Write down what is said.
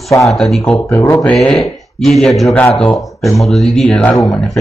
Di coppe europee. Ieri ha giocato, per modo di dire, la Roma, in effetti.